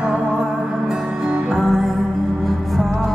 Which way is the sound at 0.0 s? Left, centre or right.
Centre.